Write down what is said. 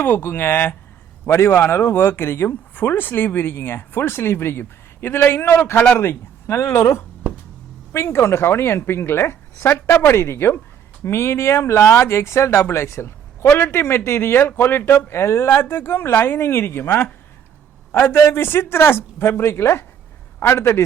புக்குங்க. வடிவான ஒரு ஒர்க் இருக்கும். ஃபுல் ஸ்லீவ் இருக்குங்க. ஃபுல் ஸ்லீவ் இருக்கும். இதில் இன்னொரு கலர் இருக்கும். நல்ல ஒரு பிங்க் ஒன்று, ஹவனியன் பிங்கில் சட்டப்படி இருக்கும். Medium, large, XL, double XL. Quality material, quality எல்லாத்துக்கும் லைனிங் இருக்குமா. அது விசித்ரா ஃபேப்ரிக்கில் அடுத்த.